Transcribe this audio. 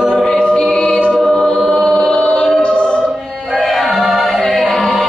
If he's gone to stay.